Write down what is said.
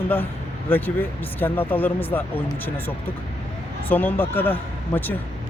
Rakibi biz kendi hatalarımızla oyunun içine soktuk. Son 10 dakikada maçı